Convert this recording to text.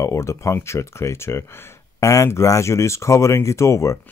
or the punctured crater, and gradually is covering it over.